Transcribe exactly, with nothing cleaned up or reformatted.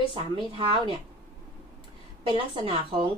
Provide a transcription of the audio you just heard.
ด้วยสามไม้เท้าเนี่ย เป็นลักษณะของ